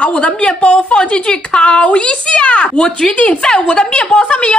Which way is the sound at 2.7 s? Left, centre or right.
Left.